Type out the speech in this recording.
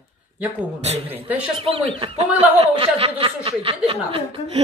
Яку мігрень? Та я щас помила голову, щас буду сушити. Іди нахуй.